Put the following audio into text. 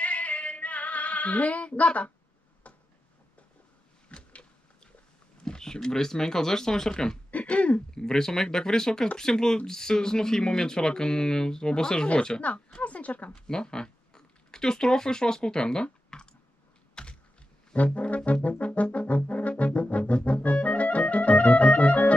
Le. Gata! Și vrei să mai încălzești sau încercăm? Vrei să o mai... Dacă vrei să o cânti, pur și simplu să nu fie momentul ăla când obosești vocea. Da, hai să încercăm. Da? Hai. Câte o strofă și o ascultăm, da?